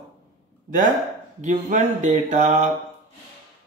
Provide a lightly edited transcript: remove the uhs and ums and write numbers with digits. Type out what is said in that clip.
The given data.